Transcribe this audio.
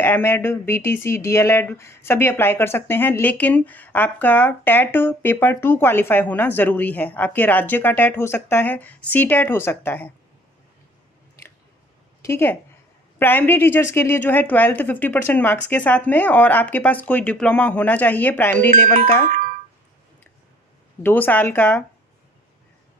MEd, BTC, DElEd सभी apply कर सकते हैं, लेकिन आपका TET paper 2 qualify होना ज़रूरी है। आपके राज्य का टेट हो सकता है, CTET हो सकता है, ठीक है। प्राइमरी टीचर्स के लिए जो है 12th 50% marks के साथ में, और आपके पास कोई डिप्लोमा होना चाहिए प्राइमरी लेवल का, 2 साल का।